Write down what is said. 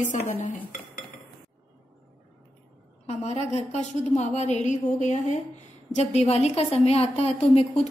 ऐसा बना है। हमारा घर का शुद्ध मावा रेडी हो गया है। जब दिवाली का समय आता है तो मैं खुद।